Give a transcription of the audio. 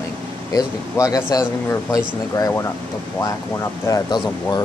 Like I said, it's going to be replacing the gray one up, the black one up there. It doesn't work.